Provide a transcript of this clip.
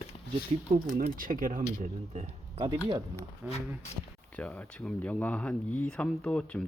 이제 뒷부분을 체결하면 되는데 까디비야 되나? 자, 지금 영하 한 2, 3도쯤.